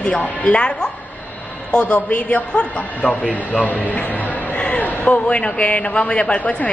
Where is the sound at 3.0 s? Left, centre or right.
Right.